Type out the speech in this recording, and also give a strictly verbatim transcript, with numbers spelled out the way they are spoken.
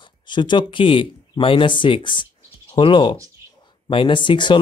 সূচক কি? Minus six হলো, মাইনাস সিক্স হলো।